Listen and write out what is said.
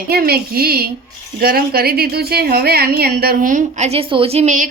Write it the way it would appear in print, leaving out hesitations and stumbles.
અહીંયા મેં ઘી ગરમ કરી દીધું છે. હવે આની અંદર હું આ જે સોજી મેં એક